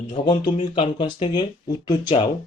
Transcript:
যখন তুমি কারো কাছ থেকে উত্তর চাও।